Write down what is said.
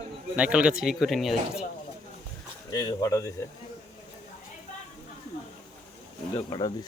নারকেল গাছ করে নিয়ে যাইতেছে। এই যে ফাটা দিছে, ফাটা দিছে।